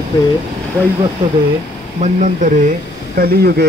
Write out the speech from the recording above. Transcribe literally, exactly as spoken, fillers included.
വൈവസ്വതേ മന്വന്തരേ കലിയുഗേ.